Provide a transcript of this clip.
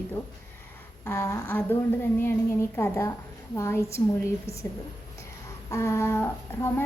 അതുകൊണ്ട് തന്നെയാണ് ഞാൻ ഈ കഥ വായിച്ച് മുഴുവിപ്പിച്ചത്.